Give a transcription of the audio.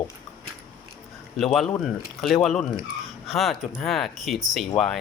หรือว่ารุ่นเขาเรียกว่ารุ่น 5.5-4Y